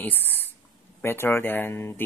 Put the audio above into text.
is better than